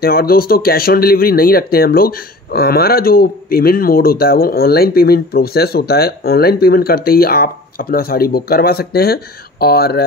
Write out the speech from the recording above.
और दोस्तों cash on delivery नहीं रखते हैं हम लोग, हमारा जो पेमेंट मोड होता है वो online payment process होता है। ऑनलाइन पेमेंट करते ही आप अपना साड़ी बुक करवा सकते हैं। और।